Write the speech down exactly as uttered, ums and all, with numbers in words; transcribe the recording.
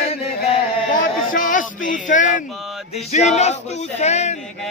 है। बादशाह हुसैन, दीनस्त हुसैन।